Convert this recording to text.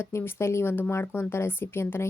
10 ನಿಮಿಷದಲ್ಲಿ ಒಂದು ಮಾಡ್ಕೊಂಥ ರೆಸಿಪಿ ಅಂತಲೇ.